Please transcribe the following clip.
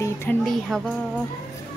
ठंडी हवा।